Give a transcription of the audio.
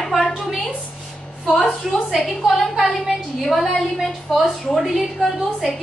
1 2 means first row second column का element, ये वाला element, first row delete कर दो, सेकंड।